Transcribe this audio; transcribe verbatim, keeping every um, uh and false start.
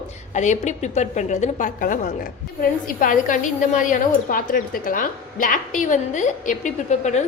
அதை எப்படி ப்ரிப்பேர் பண்ணுறதுன்னு பார்க்கலாம் வாங்க ஃப்ரெண்ட்ஸ். இப்போ அதுக்காண்டி இந்த மாதிரியான ஒரு பாத்திரம் எடுத்துக்கலாம். பிளாக் டீ வந்து எப்படி ப்ரிப்பேர் பண்ணுறது?